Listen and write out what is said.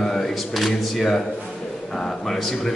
Experiencia, bueno, siempre.